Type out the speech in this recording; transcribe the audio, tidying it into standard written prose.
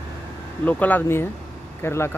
Local आदमी है केरला का।